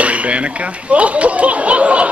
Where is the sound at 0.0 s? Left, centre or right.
Right.